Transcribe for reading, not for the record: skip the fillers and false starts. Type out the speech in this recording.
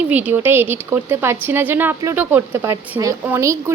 ভিডিওটা এডিট করতে পারছি না জন্য আপলোডও করতে পারছি না। অনেকগুলো।